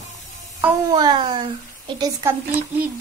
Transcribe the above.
Now it is completely